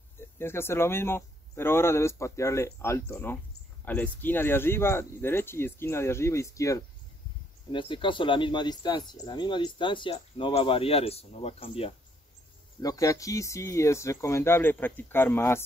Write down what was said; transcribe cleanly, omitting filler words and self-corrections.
Tienes que hacer lo mismo, pero ahora debes patearle alto, ¿no? A la esquina de arriba derecha y esquina de arriba izquierda. En este caso la misma distancia. La misma distancia no va a variar eso, no va a cambiar. Lo que aquí sí es recomendable practicar más.